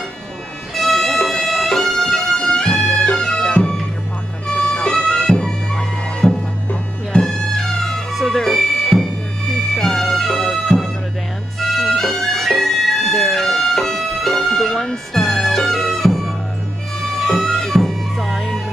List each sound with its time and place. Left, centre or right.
0.7 s violin: centre
4.5 s bagpipes: centre
7.1 s music: centre